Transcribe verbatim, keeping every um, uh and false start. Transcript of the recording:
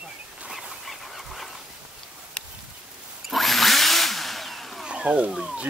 Holy.